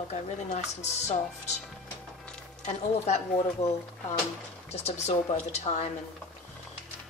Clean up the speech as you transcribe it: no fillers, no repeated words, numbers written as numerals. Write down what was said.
They'll go really nice and soft, and all of that water will just absorb over time and